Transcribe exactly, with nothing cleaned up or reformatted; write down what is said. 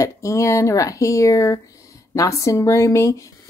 In right here, nice and roomy.